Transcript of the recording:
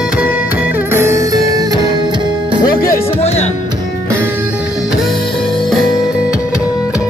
Oke, semuanya.